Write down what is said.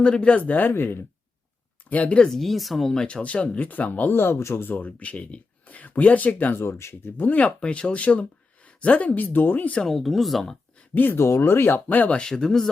Biraz değer verelim. Ya biraz iyi insan olmaya çalışalım lütfen. Vallahi bu çok zor bir şey değil. Bu gerçekten zor bir şey değil. Bunu yapmaya çalışalım. Zaten biz doğru insan olduğumuz zaman, biz doğruları yapmaya başladığımız